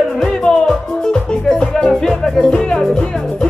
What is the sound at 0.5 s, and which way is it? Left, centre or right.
Music, centre.